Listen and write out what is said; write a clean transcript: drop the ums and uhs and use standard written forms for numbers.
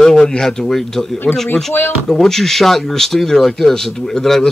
Other one you had to wait until Like a recoil? Once you shot, you were sitting there like this, and then